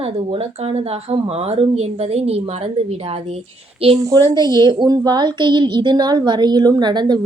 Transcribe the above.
அது உனக்கானதாக மாறும் என்பதை நீ மறந்து விடாதே. என் குழந்தையே, உன் வாழ்க்கையில் இது நாள் வரையிலும் நடந்த.